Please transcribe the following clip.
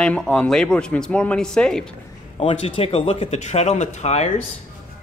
On labor, which means more money saved. I want you to take a look at the tread on the tires.